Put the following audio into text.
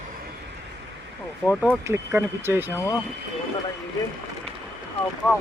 Photo click కనిపించేసాము. ఇది.